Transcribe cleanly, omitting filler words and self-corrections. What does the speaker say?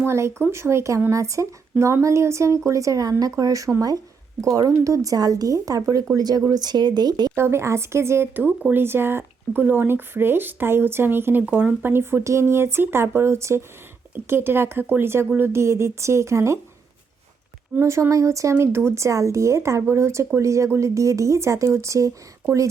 আলাইকুম, সবাই কেমন আছেন? নর্মালি হচ্ছে আমি কলিজা রান্না করার সময় গরম দুধ জাল দিয়ে তারপরে কলিজাগুলো ছেড়ে দেই। তবে আজকে যেহেতু কলিজাগুলো অনেক ফ্রেশ, তাই হচ্ছে আমি এখানে গরম পানি ফুটিয়ে নিয়েছি। তারপরে হচ্ছে কেটে রাখা কলিজাগুলো দিয়ে দিচ্ছি এখানে। অন্য সময় হচ্ছে আমি দুধ জাল দিয়ে তারপরে হচ্ছে কলিজাগুলো দিয়ে দিই, যাতে হচ্ছে কলিজা।